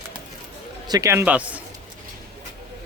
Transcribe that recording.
হচ্ছে ক্যানভাস।